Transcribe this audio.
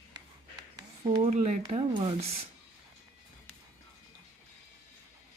Four letter words.